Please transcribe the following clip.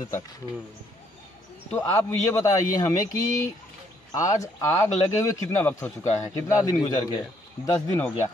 तक। तो आप ये बताइए हमें कि आज आग लगे हुए कितना वक्त हो चुका है, कितना दिन गुजर गए? 10 दिन हो गया।